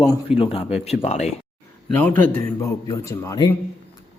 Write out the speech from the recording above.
ပေါင်းပြုလုပ်တာပဲဖြစ်ပါတယ်။နောက်ထပ်သတင်းပုဒ်ပြောချင်ပါတယ်။